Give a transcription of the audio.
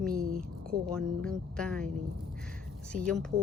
มีโคนข้างใต้นี่ สีชมพู